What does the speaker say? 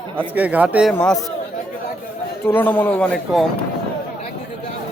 আজকে ঘাটে মাছ তুলনামূলক অনেক কম।